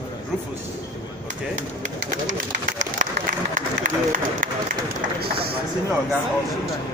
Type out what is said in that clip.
Rufus, okay? My senior oga also.